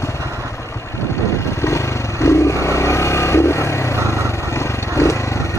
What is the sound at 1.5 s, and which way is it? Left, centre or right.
Vehicle, left.